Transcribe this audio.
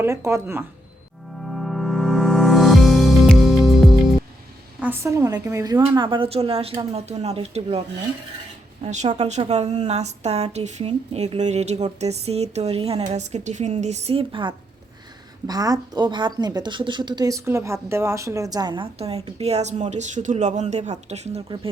বলে কদমা। আসসালামু আলাইকুম এভরিওয়ান, আবারও চলে আসলাম নতুন আরেকটি ব্লগ নিয়ে। সকাল সকাল নাস্তা টিফিন এগুলোই রেডি করতেছি। তো রিহানের আজকে টিফিন দিছি ভাত, ভাত ও ভাত নেবে। তো শুধু শুধু তো স্কুলে ভাত দেওয়া আসলে যায় না। তো আমি একটু পেঁয়াজ মরিচ শুধু লবণ দিয়ে ভাতটা সুন্দর করে।